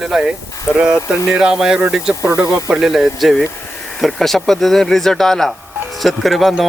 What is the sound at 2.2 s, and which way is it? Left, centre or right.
Speech, right.